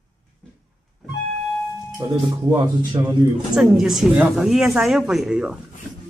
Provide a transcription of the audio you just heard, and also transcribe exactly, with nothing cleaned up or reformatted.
把这个裤啊是抢绿。真就行了，这颜色也不要。